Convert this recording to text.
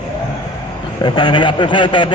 ค่อยๆขยับค่อยๆเปิด